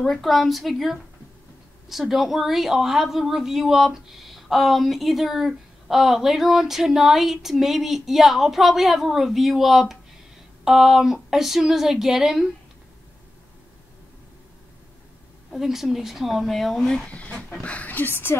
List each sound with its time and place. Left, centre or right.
0.0 s a woman's voice: centre
15.5 s a woman's voice: centre; by 18.1 s left